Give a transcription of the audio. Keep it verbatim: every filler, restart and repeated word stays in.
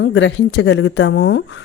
గ్రహించగలుగుతాము.